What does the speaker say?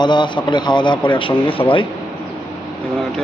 সকালে খাওয়া দাওয়া করে একসঙ্গে সবাই।